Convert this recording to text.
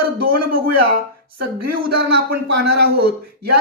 2 बघूया. सगळी उदाहरणं आपण पाहणार आहोत. या.